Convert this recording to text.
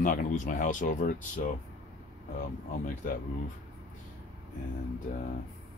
I'm not going to lose my house over it, so I'll make that move. And